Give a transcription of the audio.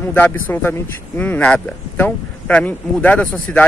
Mudar absolutamente em nada. Então, para mim, mudar da sua cidade.